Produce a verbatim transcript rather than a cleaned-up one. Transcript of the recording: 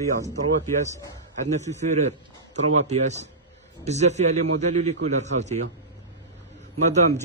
trois pièces، عندنا في ال fourrure trois pièces، بزاف فيها les modèles و les couleurs خاوتي. مدام.